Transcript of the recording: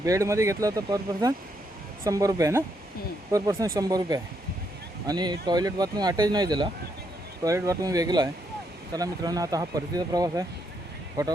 बेडमध्ये घेतला तर पर पर्सन 100 रुपये आहे ना? पर पर्सन 100 रुपये आहे. आणि toilet bathroom attach नाही दिला, टॉयलेट बाथरूम वेगळा आहे. चला मित्रांनो, आता हा परतीचा प्रवास आहे. फटाफट.